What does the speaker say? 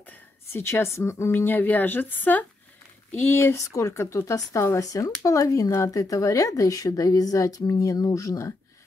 Сейчас у меня вяжется. И сколько тут осталось? Ну, половина от этого ряда еще довязать мне нужно.